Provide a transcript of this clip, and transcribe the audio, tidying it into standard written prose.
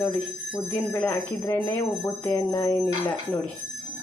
ನೋಡಿ, ಉದ್ದಿನಬೇಳೆ ಹಾಕಿದ್ರೇ ಉಬ್ಬುತ್ತೆ ಅನ್ನೋ ಏನಿಲ್ಲ ನೋಡಿ.